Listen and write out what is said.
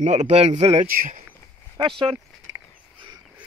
Not the Burn Village. Hi, son.